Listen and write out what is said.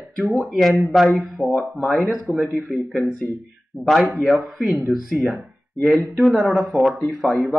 2n by 4 minus cumulative frequency by F into C ആണ്. L2 എന്ന് പറഞ്ഞാൽ ഇവിടെ 45.